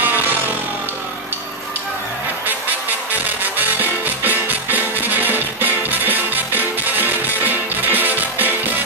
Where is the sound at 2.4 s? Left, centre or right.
Right.